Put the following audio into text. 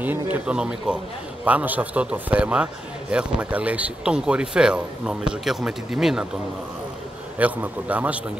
Είναι και το νομικό. Πάνω σε αυτό το θέμα έχουμε καλέσει τον κορυφαίο, νομίζω, και έχουμε την τιμή να τον έχουμε κοντά μας, τον